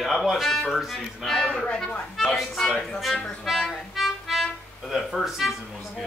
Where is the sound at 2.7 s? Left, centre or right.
Centre.